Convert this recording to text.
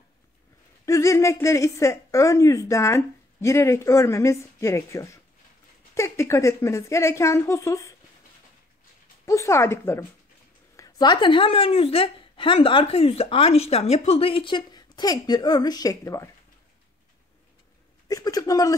Düz ilmekleri ise ön yüzden girerek örmemiz gerekiyor. Tek dikkat etmeniz gereken husus bu saydıklarım. Zaten hem ön yüzde hem de arka yüzde aynı işlem yapıldığı için tek bir örülüş şekli var. 3,5 numaralı.